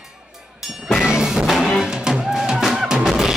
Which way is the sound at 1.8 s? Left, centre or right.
Centre.